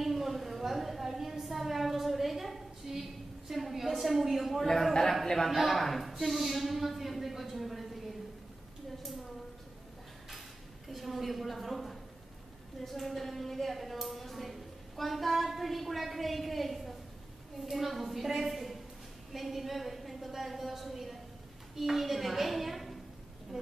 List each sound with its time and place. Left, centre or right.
0.0 s a sound: centre
4.6 s a man's voice: centre
5.5 s a woman's voice: centre
10.9 s a woman's voice: centre